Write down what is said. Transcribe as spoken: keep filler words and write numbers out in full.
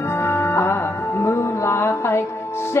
A moonlight.